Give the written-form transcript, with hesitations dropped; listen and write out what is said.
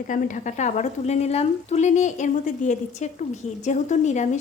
আমি ঢাকাটা আবারও তুলে নিলাম। তুলে নিয়ে এর মধ্যে দিয়ে দিচ্ছি একটু ঘি। যেহেতু নিরামিষ।